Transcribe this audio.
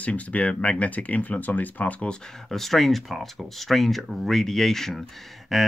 Seems to be a magnetic influence on these particles, of strange particles, strange radiation.